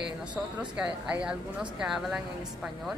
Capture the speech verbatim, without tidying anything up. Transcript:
Nosotros, que hay, hay algunos que hablan en español.